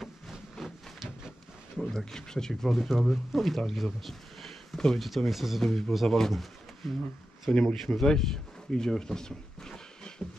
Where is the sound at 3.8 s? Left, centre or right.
Centre.